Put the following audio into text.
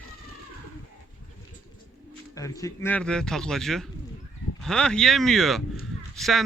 Erkek nerede taklacı? Ha, yemiyor. Sen.